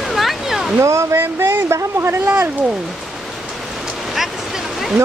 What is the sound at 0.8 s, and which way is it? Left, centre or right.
Speech, right.